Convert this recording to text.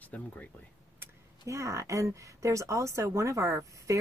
Them greatly. Yeah, and there's also one of our